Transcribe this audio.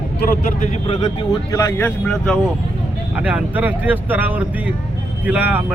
उत्तरोत्तर त्याची प्रगती होत तिला यश मिळत जावं आणि आंतरराष्ट्रीय स्तरावरती तिला.